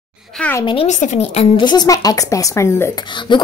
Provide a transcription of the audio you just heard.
Hi, my name is Stephanie, and this is my ex-best friend Luke. Luke.